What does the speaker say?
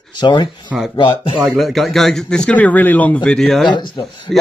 Sorry? Right. Right. Guys, it's going to be a really long video. No, it's not.